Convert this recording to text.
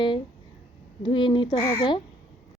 ধুয়ে নিতে হবে।